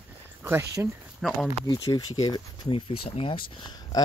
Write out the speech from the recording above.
question, not on YouTube, she gave it to me through something else.